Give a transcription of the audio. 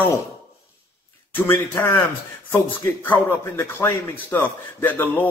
Too many times folks get caught up in the claiming stuff that the Lord